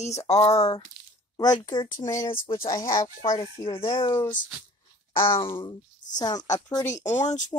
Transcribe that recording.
These are Redger tomatoes, which I have quite a few of those. A pretty orange